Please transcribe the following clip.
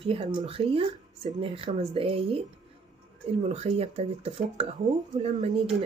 فيها الملوخية، سيبناها 5 دقايق، الملوخية ابتدت تفك اهو. ولما نيجي.